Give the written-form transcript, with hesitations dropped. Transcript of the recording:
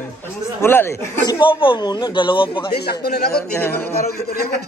Wala eh. Si Popo muna, dalawa pa Di, sakto na nako. Dili man tarong dito.